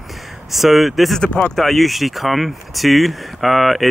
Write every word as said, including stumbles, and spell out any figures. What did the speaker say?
So this is the park that I usually come to. Uh,